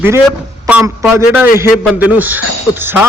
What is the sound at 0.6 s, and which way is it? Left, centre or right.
A man's voice, centre.